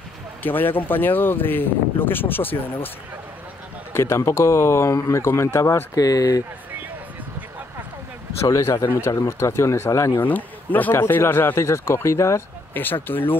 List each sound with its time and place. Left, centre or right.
0.4 s speech: left
3.9 s speech: left
8.5 s speech: left
9.2 s speech: left
10.2 s speech: left
11.1 s speech: left
12.7 s speech: left